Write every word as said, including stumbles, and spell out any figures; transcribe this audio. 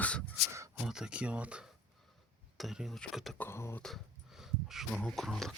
Отакі от тарілочка такого от смачного кролика.